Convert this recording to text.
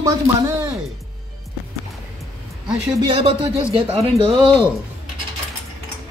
Much money. I should be able to just get out and go.